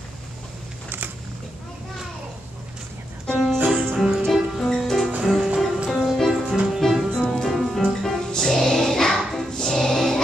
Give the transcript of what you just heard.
Chin up, chin.